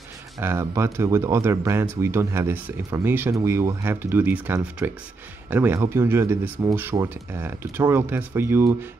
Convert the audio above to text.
But with other brands we don't have this information. We will have to do these kind of tricks. Anyway, I hope you enjoyed this small short tutorial test for you.